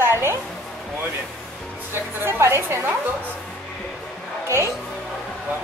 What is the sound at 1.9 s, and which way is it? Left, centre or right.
A woman's voice, right.